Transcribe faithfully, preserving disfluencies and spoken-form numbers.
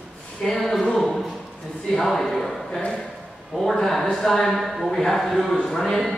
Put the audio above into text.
Scan the room and see how they do it, okay? One more time. This time, what we have to do is run in.